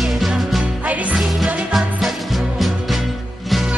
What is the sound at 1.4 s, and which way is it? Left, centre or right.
Music, centre.